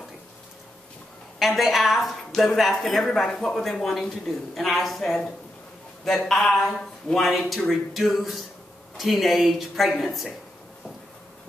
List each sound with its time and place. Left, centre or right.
1.4 s a woman's voice: centre